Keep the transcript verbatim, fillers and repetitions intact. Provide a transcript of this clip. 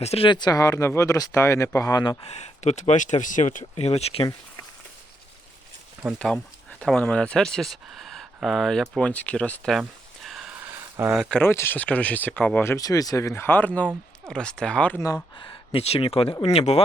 Стрижеться гарно, відростає непогано. Тут, бачите, всі от гілочки. Вон там. Там вон у мене церсіс е, японський росте. Е, Коротше, що скажу ще цікаво, живцюється він гарно, росте гарно, нічим ніколи не. Ні, буває.